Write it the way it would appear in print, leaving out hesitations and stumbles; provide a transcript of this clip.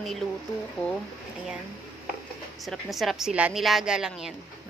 Niluto ko. Ayan. Sarap na sarap sila. Nilaga lang yan.